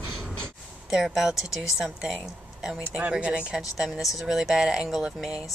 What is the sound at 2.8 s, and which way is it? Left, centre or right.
Speech, right.